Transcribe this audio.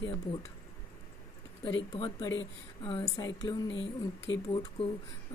Their boat. पर एक बहुत बड़े साइक्लोन ने उनके बोट को